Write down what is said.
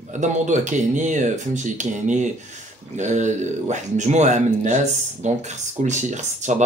هذا موضوع كيعني، فهمتي، كيعني واحد المجموعة من الناس، donc خص كلشي، خص.